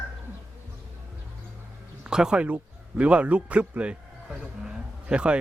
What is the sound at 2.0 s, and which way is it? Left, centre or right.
A man's voice, centre.